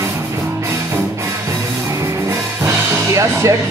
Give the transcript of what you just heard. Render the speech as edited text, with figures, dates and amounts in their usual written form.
Ja się.